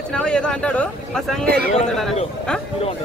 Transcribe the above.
వచ్చినావా ఏదో అంటాడు, అసంగా వెళ్ళిపోతాడు.